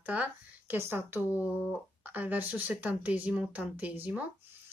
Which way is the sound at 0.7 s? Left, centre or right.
Right.